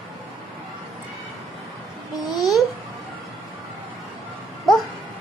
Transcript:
B. B.